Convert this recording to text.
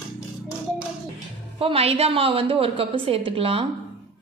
இப்போ மைதா மாவு வந்து 1 கப்பு சேர்த்துக்கலாம்.